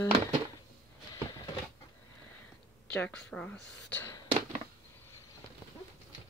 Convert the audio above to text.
Jack Frost.